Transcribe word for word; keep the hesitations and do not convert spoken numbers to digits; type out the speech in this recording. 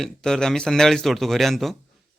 तर आम्ही संध्याकाळीच तोडतो, घरी आणतो.